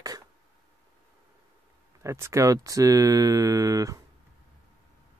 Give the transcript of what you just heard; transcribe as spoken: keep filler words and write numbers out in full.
Let's go to.